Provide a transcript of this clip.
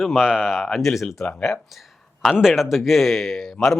அஞ்சலி செலுத்துகிறாங்க. அந்த இடத்துக்கு மர்ம